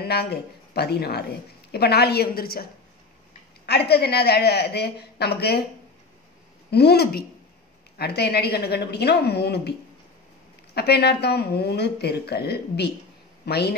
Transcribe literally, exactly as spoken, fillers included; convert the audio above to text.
நான்கு பதினாறு. இப்போ நாலு ஏ வந்துருச்சா? அடுத்தது என்னது? அது நமக்கு மூணு பி. அடுத்த என்னடி கண்டு கண்டுபிடிக்கணும்? மூணு பி. அப்போ என்ன அர்த்தம்? மூணு பெருக்கல் பி மைனஸ்.